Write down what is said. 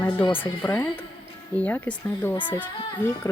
Досить бренд, і якісний досить, і